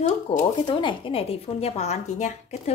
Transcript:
Thước của cái túi này, cái này thì full da bò anh chị nha. Kích thước.